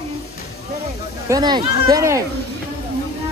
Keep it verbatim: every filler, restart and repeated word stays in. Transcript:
Pinning, pinning.